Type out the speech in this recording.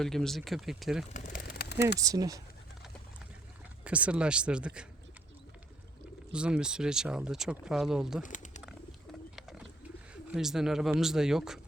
Bölgemizde köpekleri hepsini kısırlaştırdık. Uzun bir süreç aldı. Çok pahalı oldu. O yüzden arabamız da yok.